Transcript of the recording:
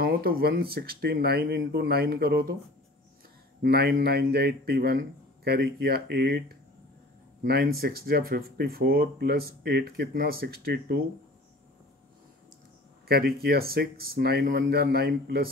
तो 169 इंटू 9 करो तो 9 9 जा 81, कैरी किया 8, 9 6 जा 54 प्लस 8 कितना 62, कैरी किया 6, 9 1 जा 9 प्लस।